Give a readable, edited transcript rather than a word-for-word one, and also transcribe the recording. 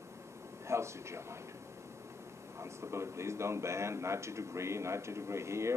Healthy joint. Instability, please don't bend, 90 degree, 90 degree here.